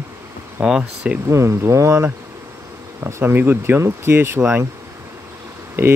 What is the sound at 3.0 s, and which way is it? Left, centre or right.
Speech, right.